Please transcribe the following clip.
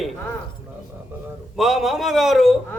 మా మామగారు.